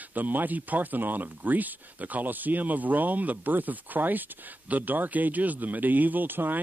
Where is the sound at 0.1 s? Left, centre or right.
Right.